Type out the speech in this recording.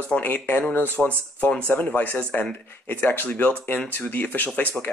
Phone 8 and Windows Phone 7 devices, and it's actually built into the official Facebook app.